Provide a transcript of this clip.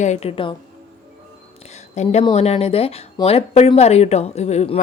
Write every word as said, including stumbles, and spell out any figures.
ആയിട്ട് കേട്ടോ. എന്റെ മോനാണിത്. മോനെപ്പോഴും പറയും കേട്ടോ.